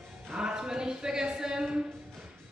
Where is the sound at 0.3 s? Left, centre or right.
Right.